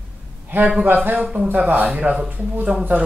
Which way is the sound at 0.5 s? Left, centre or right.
Right.